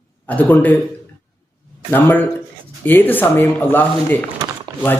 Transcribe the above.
അതുകൊണ്ട് നമ്മൾ ഏത് സമയം അള്ളാഹുവിന്റെ